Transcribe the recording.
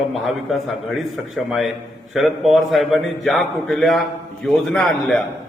महाविकास आघाडीच सक्षम आहे. शरद पवार साहेबांनी ज्या कुठल्या योजना आणल्या.